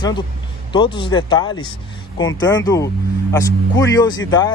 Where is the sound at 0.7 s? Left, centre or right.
Centre.